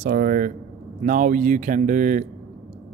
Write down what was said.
So now you can do